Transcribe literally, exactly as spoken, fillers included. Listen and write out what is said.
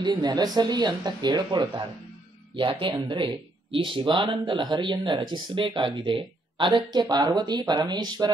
ನೆಲೆಸಲಿ ಅಂತ ಕೇಳ್ಕೊಳ್ತಾರೆ. ಯಾಕೆ ಅಂದ್ರೆ ಈ ಶಿವಾನಂದ ಲಹರಿಯನ್ನ ರಚಿಸಬೇಕಾಗಿದೆ, ಅದಕ್ಕೆ ಪಾರ್ವತಿ ಪರಮೇಶ್ವರ.